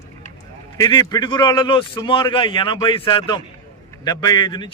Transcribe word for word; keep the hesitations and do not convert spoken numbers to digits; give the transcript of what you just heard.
ఇది పిడుగురాళ్లలో సుమారుగా ఎనభై శాతం, డెబ్బై ఐదు నుంచి.